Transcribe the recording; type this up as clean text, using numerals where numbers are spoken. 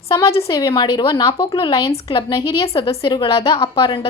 ಸಮಾಜ ಸೇವೆ ಮಾಡಿರುವ ನಾಪೋಕ್ಲು ಲಯನ್ಸ್ ಕ್ಲಬ್ನ ಹಿರಿಯ ಸದಸ್ಯರುಗಳಾದ ಅಪ್ಪಾರಂಡ.